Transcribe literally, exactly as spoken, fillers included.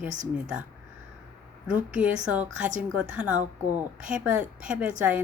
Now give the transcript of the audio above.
겠습니다. 룻기에서 가진 것 하나 없고 패배, 패배자인.